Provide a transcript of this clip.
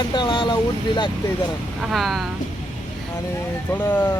कंटाळा आला, ऊन बी लागतंय जरा. आणि थोडं.